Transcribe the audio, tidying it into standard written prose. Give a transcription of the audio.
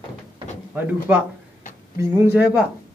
Waduh, Pak. Bingung saya, Pak.